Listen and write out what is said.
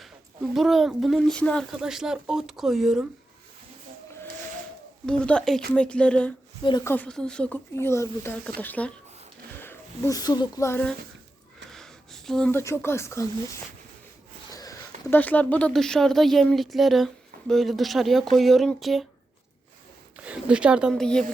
Bunun içine arkadaşlar ot koyuyorum. Burada ekmekleri böyle kafasını sokup yiyorlar burada arkadaşlar. Bu sulukları, suluğunda çok az kalmış. Arkadaşlar bu da dışarıda yemlikleri. Böyle dışarıya koyuyorum ki dışarıdan da yiyebilirler.